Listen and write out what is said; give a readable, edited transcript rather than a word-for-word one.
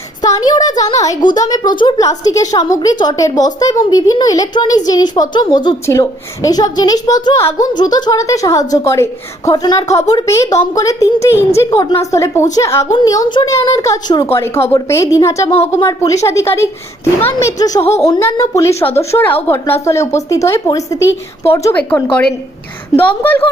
স্থানীয়রা জানায়, গুদামে প্রচুর প্লাস্টিকের সামগ্রী, চটের বস্তা এবং বিভিন্ন ইলেকট্রনিক্স জিনিসপত্র মজুদ ছিল। এসব জিনিসপত্র আগুন দ্রুত ছড়াতে সাহায্য করে। ঘটনার খবর পেয়ে দমকলের তিনটি ইঞ্জিন ঘটনাস্থলে পৌঁছে আগুন নিয়ন্ত্রণে আনার কাজ শুরু করে। খবর পেয়ে দিনহাটা মহকুমার পুলিশ আধিকারিক ধীমান মিত্র সহ অন্যান্য পুলিশ সদস্যরাও ঘটনাস্থলে উপস্থিত হয়ে পরিস্থিতি পর্যবেক্ষণ করেন। দমকল।